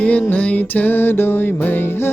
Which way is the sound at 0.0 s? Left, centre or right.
Left.